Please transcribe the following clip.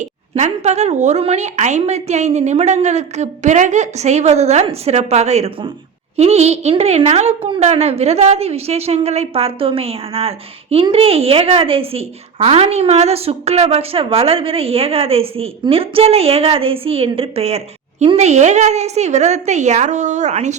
நண்பகல் 1:55 பிறகு செய்வதுதான் சிறப்பாக இருக்கும். இனி இன்றைய நாளுக்குண்டான விரதாதி விசேஷங்களை பார்த்தோமேயானால், இன்றைய ஏகாதசி ஆனி மாத சுக்லபக்ஷ வளர்பிற ஏகாதசி, நிர்ஜல ஏகாதசி என்று பெயர். இந்த ஏகாதசி விரதத்தை யார் ஒருவர்